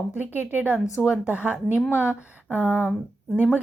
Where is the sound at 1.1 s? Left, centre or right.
Centre.